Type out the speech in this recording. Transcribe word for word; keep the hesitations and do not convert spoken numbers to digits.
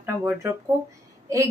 अपना वार्डरोब को। एक।